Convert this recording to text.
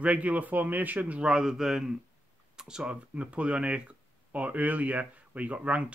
Regular formations rather than sort of Napoleonic or earlier, where you got ranked.